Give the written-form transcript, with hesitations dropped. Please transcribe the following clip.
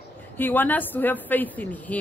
He wants us to have faith in him.